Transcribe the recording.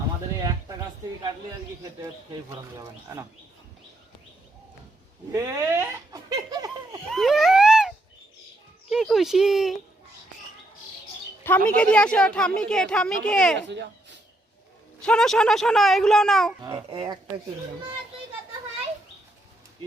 আমাদের এই একটা গাছ থেকে কাটলে আজকে খেতে খেয়ে ফোরানো যাবে না, তাই না? কি খুশি। ঠাম্মিকে দিয়ে আসো, ঠাম্মিকে, ঠাম্মিকে। শোনো শোনো শোনো, এগুলো নাও। একটা তুললাম।